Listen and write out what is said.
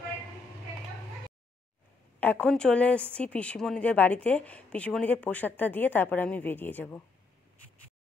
এখন চলে এসেছি পিসিমণিদের বাড়িতে। পিসিমণিদের প্রসাদটা দিয়ে তারপরে আমি বেরিয়ে যাব।